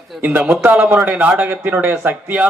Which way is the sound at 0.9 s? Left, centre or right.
Right.